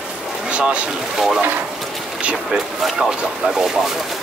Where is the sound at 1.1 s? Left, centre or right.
Centre.